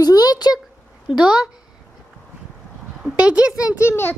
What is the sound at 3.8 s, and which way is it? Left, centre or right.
Speech, left.